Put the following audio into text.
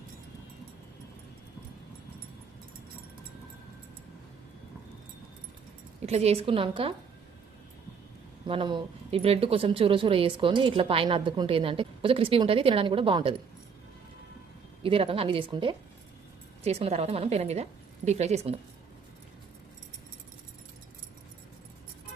ఇట్లా చేసుకున్నాక మనము ఈ బ్రెడ్ కొంచెం చూర చూర చేసుకొని ఇట్లా పైన అద్దుకుంటే ఏంటంటే కొంచెం క్రిస్పీగా ఉంటుంది, తినడానికి కూడా బాగుంటుంది. ఇదే రకంగా అన్నీ చేసుకున్న తర్వాత మనం పెనం మీద డీప్ ఫ్రై చేసుకుందాం.